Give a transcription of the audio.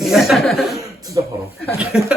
투잡하러.